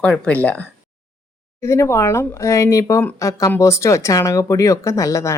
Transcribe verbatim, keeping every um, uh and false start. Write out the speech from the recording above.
കുഴപ്പമില്ല. ഇതിന് വളം ഇനിയിപ്പം കമ്പോസ്റ്റോ ചാണകപ്പൊടിയോ ഒക്കെ നല്ലതാണ്.